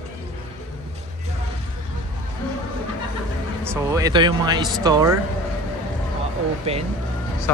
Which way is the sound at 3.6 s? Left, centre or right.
Centre.